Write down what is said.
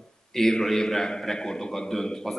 Évről évre rekordokat dönt. Az